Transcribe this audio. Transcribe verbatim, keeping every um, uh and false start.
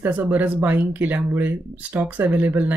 त्याचं बरंच बाईंग केल्यामुळे स्टॉक्स अवेलेबल नाही.